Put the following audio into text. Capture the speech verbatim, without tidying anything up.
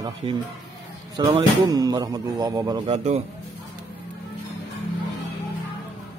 Bismillahirrahmanirrahim. Assalamualaikum warahmatullahi wabarakatuh.